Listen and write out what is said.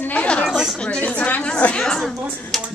Now. The time is now.